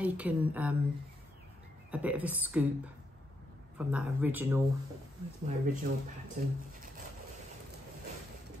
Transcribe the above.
Taken a bit of a scoop from that original, that's my original pattern.